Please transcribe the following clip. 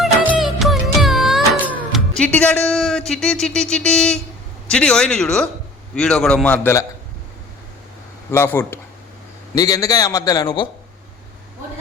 చిట్టిగాడు, చిట్టి చిట్టి చిట్టి చిట్టి పోయిన చూడు. వీడు ఒకడు మద్దల లా ఫుట్. నీకెందుకే ఆ మధ్యలో నువ్వు?